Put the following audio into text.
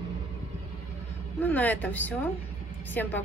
Ну, на этом все. Всем пока.